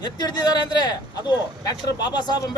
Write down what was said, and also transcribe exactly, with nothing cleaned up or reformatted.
ಎತ್ತಿಡ್ದಿದ್ದಾರೆ ಅಂದ್ರೆ ಅದು ಡಾಕ್ಟರ್ ಬಾಬಾ ಸಾಹೇಬ್.